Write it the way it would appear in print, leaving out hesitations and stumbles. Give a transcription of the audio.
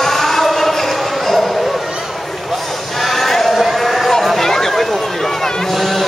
เดี๋ยวค่อยโทรคุยกัน